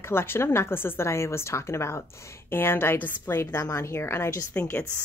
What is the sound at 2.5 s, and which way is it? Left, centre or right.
A woman's voice, left.